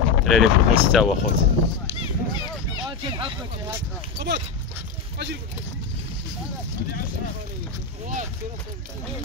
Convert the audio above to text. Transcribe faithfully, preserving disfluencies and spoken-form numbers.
دراري في المستوى خوتي.